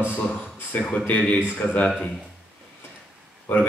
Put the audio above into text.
Se hoteli izkazati.